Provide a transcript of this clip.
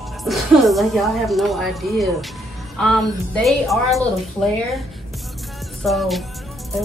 Like, y'all have no idea. They are a little flare, so they